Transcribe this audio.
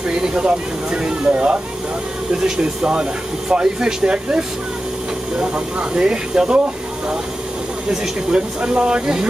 Weniger Dampf im Zylinder, ja. Das ist das da. Die Pfeife ist der Griff. Nee, der da. Das ist die Bremsanlage.